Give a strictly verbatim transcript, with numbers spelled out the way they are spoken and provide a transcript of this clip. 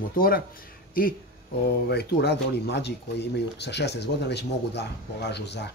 Motora i ovaj, tu rade oni mlađi koji imaju sa šesnaest godina već mogu da polažu za.